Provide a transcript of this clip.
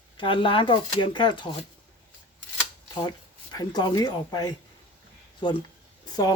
การล้างก็เพียงแค่ถอด แผ่นกรองนี้ออกไป ส่วนซอง